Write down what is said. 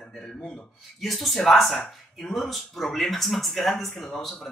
Entender el mundo. Y esto se basa en uno de los problemas más grandes que nos vamos a enfrentar.